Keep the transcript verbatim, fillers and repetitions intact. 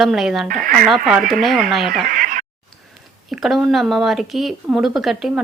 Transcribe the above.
లేదంట, అలా పారుతూనే ఉన్నాయట. ఇక్కడ ఉన్న అమ్మవారికి ముడుపు కట్టి.